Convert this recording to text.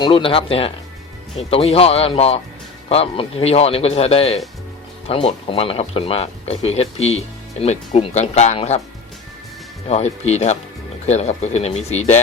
รุ่นนะครับเนี่ยฮะ ตรงยี่ห้อกันพอเพราะมันยี่ห้อนี้ก็จะใช้ได้ ทั้งหมดของมันนะครับ ส่วนมากก็คือ HP เป็นหมึกกลุ่มกลางๆนะครับ ยี่ห้อ HP นะครับเครื่องนะครับก็คือเนี่ยมีสีแดง